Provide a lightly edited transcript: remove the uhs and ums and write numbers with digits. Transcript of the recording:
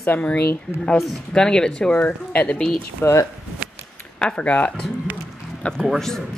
Summery. I was gonna give it to her at the beach, but I forgot, of course.